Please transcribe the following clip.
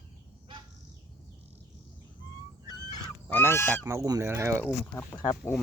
เอานั่งตักมาอุ้มเลยแล้วอุ้มครับครับอุ้ม